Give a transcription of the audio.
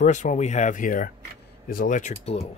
First one we have here is electric blue.